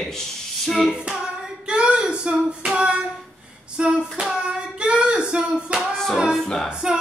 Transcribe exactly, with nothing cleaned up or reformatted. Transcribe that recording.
Shit. So fly, girl, you're so fly. So fly, girl, you're so fly. So fly. So